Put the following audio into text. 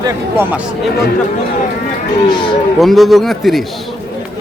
একটু কম আছে, এই গরুটা 15 দুগুণে 30।